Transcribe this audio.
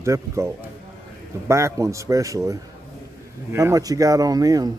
Difficult. The back one especially. Yeah. How much you got on them?